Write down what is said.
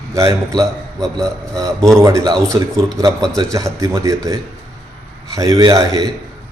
गायमुखला आपला बोरवाडीला अवसरी खुर्द ग्रामपंचायतच्या हद्दीमध्ये येतं आहे. हायवे आहे.